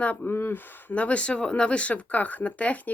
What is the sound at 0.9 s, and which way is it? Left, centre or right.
A woman's voice, left.